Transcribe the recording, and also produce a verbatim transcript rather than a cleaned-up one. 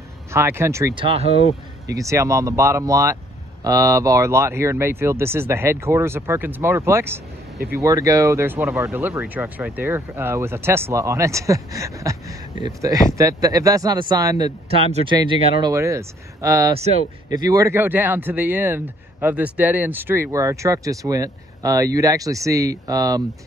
High Country Tahoe. You can see I'm on the bottom lot of our lot here in Mayfield. This is the headquarters of Perkins Motorplex. If you were to go, there's one of our delivery trucks right there uh, with a Tesla on it. If, the, if, that, if that's not a sign that times are changing, I don't know what is. Uh, so if you were to go down to the end of this dead end street where our truck just went, uh, you'd actually see um,